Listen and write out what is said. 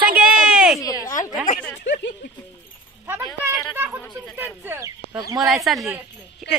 संगे बघ, मला चालली.